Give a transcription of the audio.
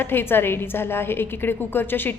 ठेचा ready झाला आहे. एकीकडे कुकरच्या शिट्ट्या.